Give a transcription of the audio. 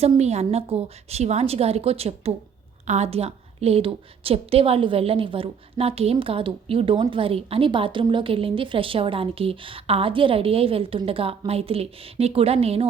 మీ అన్నకో శివాంశ్ గారికో చెప్పు. ఆద్య, లేదు, చెప్తే వాళ్ళు వెళ్ళనివ్వరు, నాకేం కాదు, you don't worry అని బాత్రూంలోకి వెళ్ళింది ఫ్రెష్ అవ్వడానికి. ఆద్య రెడీ అయి వెళ్తుండగా మైథిలి, నీ కూడా నేను.